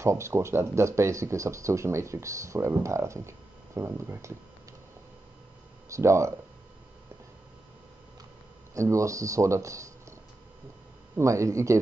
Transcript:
ProbScore. So that's basically substitution matrix for every pair, I think, if I remember correctly. So there are, and we also saw that it gave